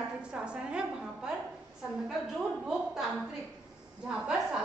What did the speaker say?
शासन है वहां पर, मतलब जो लोकतांत्रिक जहां पर।